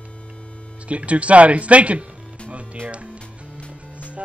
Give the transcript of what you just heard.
He's getting too excited. He's thinking. Oh dear.